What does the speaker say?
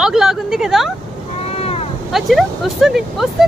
లాగుంది కదా, వచ్చిన వస్తుంది వస్తుంది.